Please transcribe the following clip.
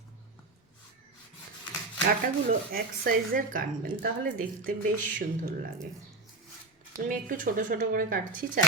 কাটাগুলো এক সাইজের কাটবেন, তাহলে দেখতে বেশ সুন্দর লাগে। আমি একটু ছোট ছোট করে কাটছি।